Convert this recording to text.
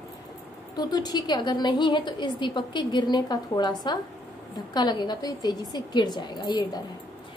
तो ठीक है, अगर नहीं है तो इस दीपक के गिरने का थोड़ा सा धक्का लगेगा तो ये तेजी से गिर जाएगा, ये डर है।